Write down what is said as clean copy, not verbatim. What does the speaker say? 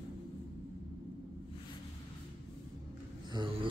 And